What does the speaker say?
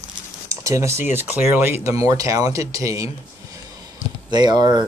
Tennessee is clearly the more talented team. They are